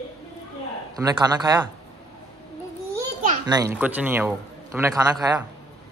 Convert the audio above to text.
तुमने खाना खाया? नहीं, कुछ नहीं है वो। तुमने खाना खाया?